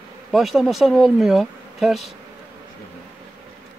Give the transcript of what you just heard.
Başlamasan olmuyor. Ters.